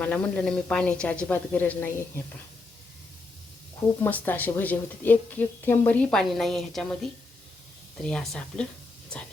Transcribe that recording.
मला म्हणलं ना मी, पाण्याची अजिबात गरज नाही आहे. हे पहा, खूप मस्त असे भजे होते. एक एक थेंबरही पाणी नाही आहे ह्याच्यामध्ये. तर हे असं आपलं झालं.